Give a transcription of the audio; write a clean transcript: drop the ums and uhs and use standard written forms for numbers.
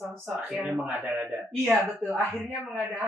Sosok Akhirnya yang mengada-ada. Iya betul, akhirnya mengada.